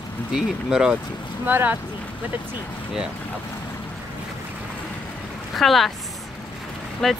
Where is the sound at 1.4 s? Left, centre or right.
Right.